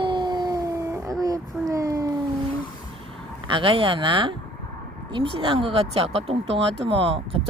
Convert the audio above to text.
아이고 예쁘네. 아가야나? 임신한 것 같이 아까 똥똥하더뭐. 갑자기.